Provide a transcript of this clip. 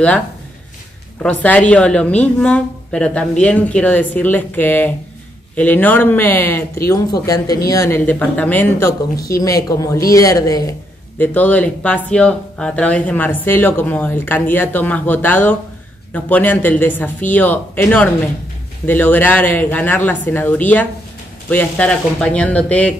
Ciudad. Rosario lo mismo, pero también quiero decirles que el enorme triunfo que han tenido en el departamento con Jime como líder de todo el espacio, a través de Marcelo como el candidato más votado, nos pone ante el desafío enorme de lograr ganar la senaduría. Voy a estar acompañándote.